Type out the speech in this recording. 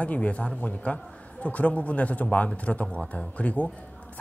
하기 위해서 하는 거니까 좀 그런 부분에서 좀 마음에 들었던 것 같아요. 그리고.